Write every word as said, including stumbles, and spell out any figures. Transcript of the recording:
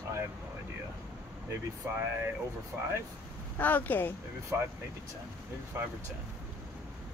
I have no idea. Maybe five over five? Okay. Maybe five, maybe ten. Maybe five or ten.